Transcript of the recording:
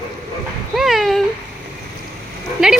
ನಡಿ.